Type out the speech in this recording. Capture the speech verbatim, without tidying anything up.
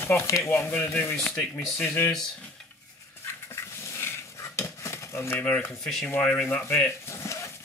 Pocket, what I'm going to do is stick my scissors and the American fishing wire in that bit.